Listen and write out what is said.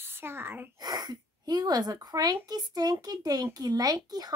Sorry. He was a cranky, stinky, dinky, lanky,